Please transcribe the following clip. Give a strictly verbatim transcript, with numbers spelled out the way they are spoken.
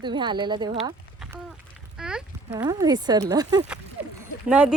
तुम्ही आलेला तेव्हा? हा, विसरलं. नदी.